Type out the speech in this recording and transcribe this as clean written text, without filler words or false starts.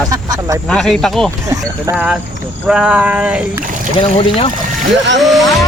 Nakita ko. Ito na, surprise! Sige ang huli niyo.